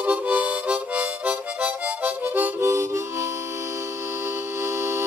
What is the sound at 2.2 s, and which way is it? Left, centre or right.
Harmonica, right.